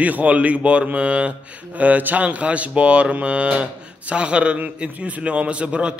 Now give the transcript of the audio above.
Behollik bormi, chanqash bormi, сахар, insulin olmasa biror.